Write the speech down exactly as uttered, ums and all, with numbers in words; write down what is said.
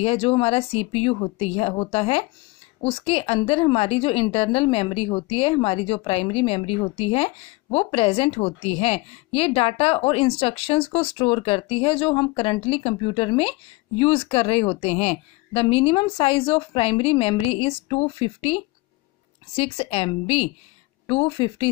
है। जो हमारा C P U होती है होता है उसके अंदर हमारी जो इंटरनल मेमोरी होती है, हमारी जो प्राइमरी मेमोरी होती है, वो प्रेजेंट होती है। ये डाटा और इंस्ट्रक्शंस को स्टोर करती है जो हम करंटली कंप्यूटर में यूज़ कर रहे होते हैं। The minimum size of primary memory is two fifty six M B, two fifty.